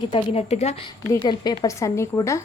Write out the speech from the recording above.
తగినట్టుగా legal papers అన్నీ కూడా.